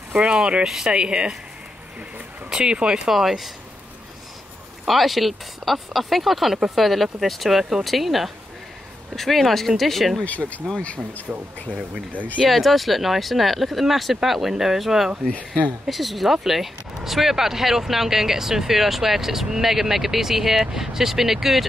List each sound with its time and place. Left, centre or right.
0.1 s speech: centre
0.7 s speech: centre
0.9 s speech: centre
2.5 s speech: centre
3.1 s speech: centre
4.8 s speech: centre
10.2 s speech: left
11.3 s speech: right
12.4 s speech: centre
15.2 s speech: left
15.9 s speech: centre